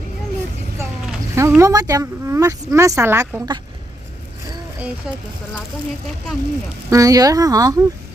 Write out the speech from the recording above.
Mất mất cho má xà lá cũng cả. Ừ, giờ hả?